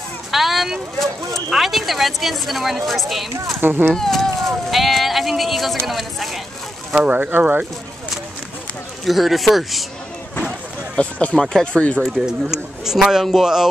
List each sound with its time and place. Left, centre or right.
0.3 s a woman's voice: centre
3.6 s speech: right
3.9 s a woman's voice: centre
7.1 s speech: right
9.0 s a woman's voice: centre
11.0 s speech: left
11.3 s speech: centre
11.6 s speech: left
12.0 s a man's voice: centre